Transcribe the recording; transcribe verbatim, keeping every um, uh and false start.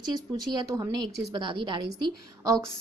चीज़ पूछी है तो हमने एक चीज़ बता दी, that is the.